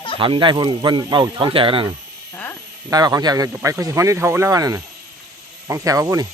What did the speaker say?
ถามได้เพิ่นเว้าของแท้กันนั่นน่ะ ฮะ ได้ว่าของแท้ไปเขาสิหัวนี้เท่าแล้วว่านั่นน่ะ ของแท้ว่าผู้นี่